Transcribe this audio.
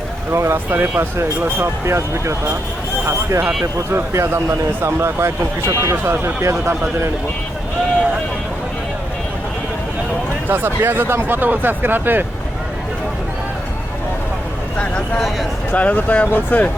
এবং রাস্তার এই পাশে এগুলো সব পেঁয়াজ বিক্রেতা। আজকে হাটে প্রচুর পেঁয়াজ আমদানি হয়েছে। আমরা কয়েকজন কৃষক থেকে সরাসরি পেঁয়াজের দামটা জেনে নেব। চাচা, পেঁয়াজের দাম কত বলছে আজকের হাটে? 4000 টাকা বলছে।